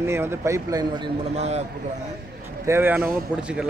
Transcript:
தண்ணியை வந்து pipe line வழி மூலமாக கொடுக்குறாங்க. தேவையானவங்க பிடிச்சிக்கலாம்.